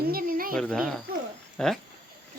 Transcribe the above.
வருதா? ஆ?